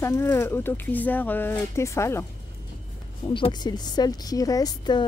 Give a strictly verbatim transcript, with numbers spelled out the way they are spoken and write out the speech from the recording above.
Fameux autocuiseur euh, Tefal. Bon, je vois que c'est le seul qui reste.